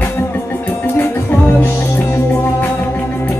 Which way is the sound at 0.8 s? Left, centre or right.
Left.